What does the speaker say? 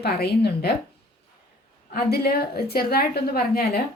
പറയുന്നുണ്ട്. അതിൽ ചെറുതായിട്ടൊന്ന് പറഞ്ഞാൽ,